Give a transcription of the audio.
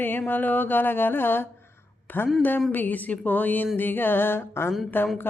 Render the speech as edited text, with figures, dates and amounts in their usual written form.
ప్రేమలో గలగల బంధం బిగిసిపోయిందిగా అంతం.